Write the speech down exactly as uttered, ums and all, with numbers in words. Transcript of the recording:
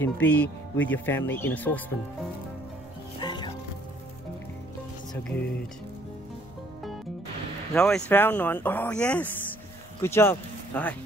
Can be with your family in a saucepan. There you go. So good. I always found one. Oh yes. Good job. All right.